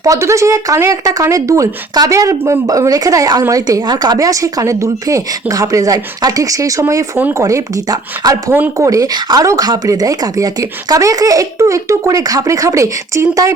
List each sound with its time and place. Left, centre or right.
0.0 s speech: right